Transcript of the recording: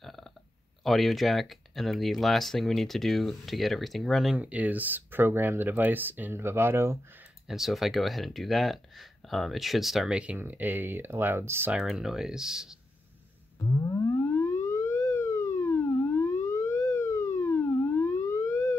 audio jack. And then the last thing we need to do to get everything running is program the device in Vivado. And so if I go ahead and do that, it should start making a loud siren noise.